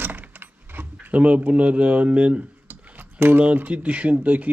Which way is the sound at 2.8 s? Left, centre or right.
Right.